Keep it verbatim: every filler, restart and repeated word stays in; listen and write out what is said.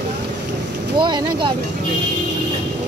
वो है ना गाड़ी।